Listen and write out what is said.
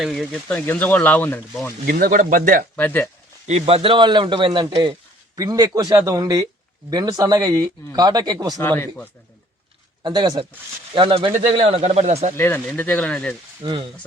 గింజ కూడా లావు ఉందండి, బాగుంది. గింజ కూడా బద్దె. బద్దె. ఈ బద్దెల వల్ల ఉంటుంది ఏంటంటే పిండి ఎక్కువ శాతం ఉండి బెండు సన్నగా అయ్యి కాటకు ఎక్కువ వస్తుంది మనకి. ఎక్కువ వస్తుంది. అంతేగా సార్? ఏమన్నా వెండి తెగులు ఏమన్నా కనపడిందా సార్? లేదండి, ఎండు తెగులు అనేది లేదు.